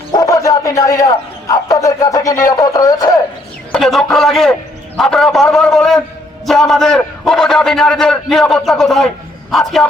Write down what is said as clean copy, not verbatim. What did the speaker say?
উপজাতি নারীরা আপনাদের কাছে কি নিরাপদ রয়েছে? দুঃখ লাগে, আপনারা বারবার বলেন যে আমাদের উপজাতি নারীদের নিরাপত্তা কোথায়। আজকে।